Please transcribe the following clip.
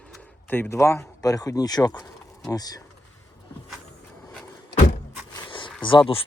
Type 2, переходничок. Ось. Ззаду.